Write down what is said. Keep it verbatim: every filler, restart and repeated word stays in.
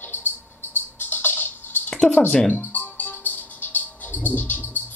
O que tá fazendo?